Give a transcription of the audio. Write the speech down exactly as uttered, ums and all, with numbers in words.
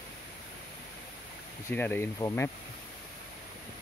Di sini ada info map.